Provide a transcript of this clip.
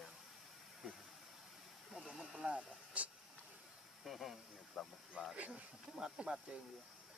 មកទៅមិនបន្លាត ខ្ញុំតាមមកឡា បាត់ជើងវា។